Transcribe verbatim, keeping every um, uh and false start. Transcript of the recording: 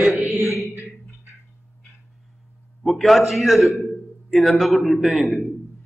वो क्या चीज है जो इन अंडों को टूटने नहीं देती?